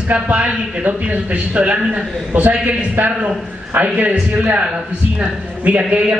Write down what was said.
Escapa alguien que no tiene su techito de lámina, pues hay que listarlo, hay que decirle a la oficina, mira, aquella.